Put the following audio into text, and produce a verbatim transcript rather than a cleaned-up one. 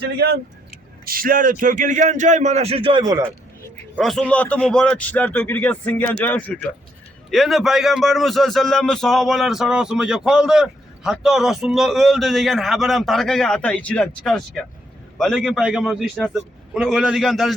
Tishlari to'kilgan joy mana shu joy bo'ladi. Rasulullohning muborak tishlari to'kilgan, singan joy ham shu joy. Endi payg'ambarimiz sollallohu alayhi vasallam sahobalar sarosimaga qoldi. Hatto Rasululloh o'ldi degan xabar ham tarqagan, ata ichidan chiqarishgan. Va lekin payg'ambarimiz hech narsa uni o'ladigan darajada.